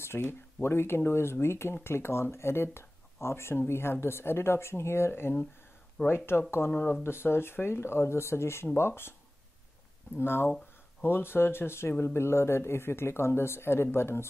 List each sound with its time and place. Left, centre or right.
0.2 s speech: left
10.1 s speech: left